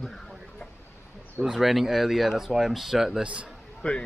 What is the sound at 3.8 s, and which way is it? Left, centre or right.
Speech, centre.